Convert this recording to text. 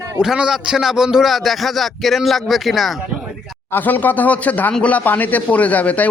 উঠানো যাচ্ছে না বন্ধুরা, দেখা যাক ক্রেন লাগবে কিনা। আসল কথা হচ্ছে ধানগুলা পানিতে পড়ে যাবে, তাই।